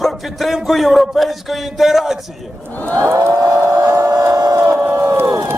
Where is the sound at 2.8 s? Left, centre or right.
Centre.